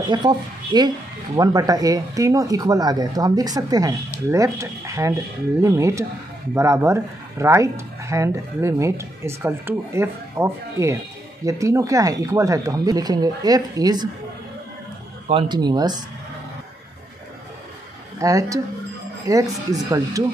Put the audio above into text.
F of a 1 बटा ए तीनों equal आ गए, तो हम लिख सकते हैं left hand limit बराबर right hand limit equal to f of a। ये तीनों क्या है, इक्वल है, तो हम भी लिखेंगे f is continuous at x is equal to।